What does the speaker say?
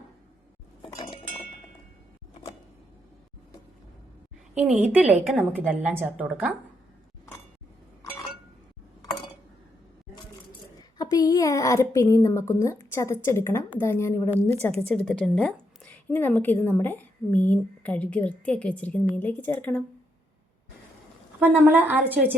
ഇനി ഇതിലേക്ക് നമുക്കിതെല്ലാം ചേർത്ത് കൊടുക്കാം. അപ്പോൾ ഈ അരപ്പിനി നമുക്കൊന്ന് ചതച്ചെടുക്കണം. ഇതാ ഞാനിവിടെ ഒന്ന് ചതച്ചെടുത്തിട്ടുണ്ട്. ഇനി നമുക്കിത് നമ്മുടെ മീൻ കഴുകി വൃത്തിയാക്കി വെച്ചിരിക്കുന്ന മീനിലേക്ക് ചേർക്കണം. അപ്പം നമ്മൾ അരച്ച് വെച്ച്.